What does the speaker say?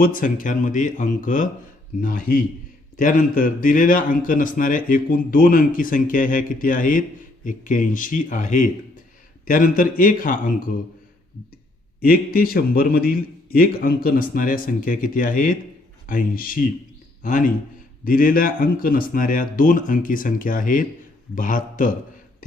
संख्यांमध्ये अंक नाही. त्यानंतर दिलेल्या अंक नसणाऱ्या एकूण दोन अंकी संख्या ह्या किती आहेत? 81 आहेत. त्यानंतर एक हा अंक, 1 ते 100मधील एक अंक नसणाऱ्या संख्या किती आहेत? 80. आणि दिलेल्या अंक नसणाऱ्या दोन अंकी संख्या आहेत 72.